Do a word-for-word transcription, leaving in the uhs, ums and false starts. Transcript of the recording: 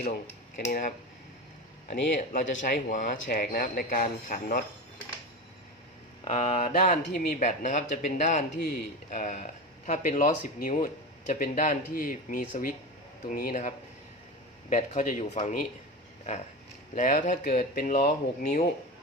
ลงแค่นี้นะครับ อันนี้เราจะใช้หัวแฉกนะครับในการขันน็อต ด้านที่มีแบตนะครับจะเป็นด้านที่ ถ้าเป็นล้อ สิบ นิ้ว จะเป็นด้านที่มีสวิตช์ตรงนี้นะครับ แบตเขาจะอยู่ฝั่งนี้ แล้วถ้าเกิดเป็นล้อ หก นิ้ว